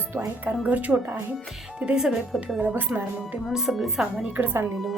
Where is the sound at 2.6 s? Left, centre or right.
Right.